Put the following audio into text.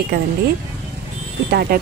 కదండి. ఈ తాటాకు.